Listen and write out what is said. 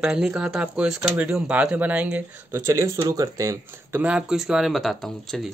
पहले ही कहा था आपको इसका वीडियो हम बाद में बनाएंगे, तो चलिए शुरू करते हैं। तो मैं आपको इसके बारे में बताता हूँ। चलिए।